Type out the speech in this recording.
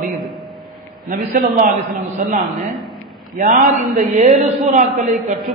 முடியுது. நபி ஸல்லல்லாஹு அலைஹி வஸல்லம் சொன்னாங்க, யார் இந்த 7 சூறாக்களை கற்றுக்